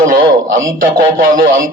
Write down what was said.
అంత కోపాలు, అంత.